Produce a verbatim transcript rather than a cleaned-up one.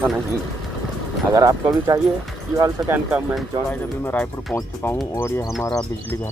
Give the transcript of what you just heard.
नहीं। अगर आपको भी चाहिए, you also can come and join. अभी मैं रायपुर पहुंच चुका हूं और ये हमारा बिजली घर।